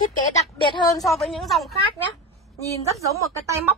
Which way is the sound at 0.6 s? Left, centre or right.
Centre.